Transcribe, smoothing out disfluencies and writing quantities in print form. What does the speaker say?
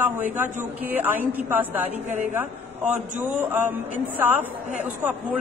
होएगा जो कि आइन की पासदारी करेगा और जो इंसाफ है उसको अपहोल्ड।